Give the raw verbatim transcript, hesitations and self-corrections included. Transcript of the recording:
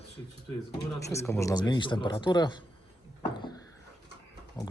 Czy, czy tu jest góra, tu jest Wszystko można dół, to jest zmienić, sto procent. Temperaturę.